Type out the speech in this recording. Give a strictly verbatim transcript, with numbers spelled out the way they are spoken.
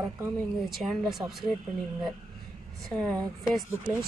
மறக்காமல் எங்கள் சேனலை சப்ஸ்கிரைப் பண்ணிடுங்க. ஃபேஸ்புக்லேயும்.